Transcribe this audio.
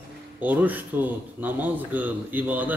Oruç tut, namaz qıl, ibadət.